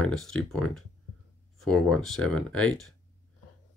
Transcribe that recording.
Minus 3.4178.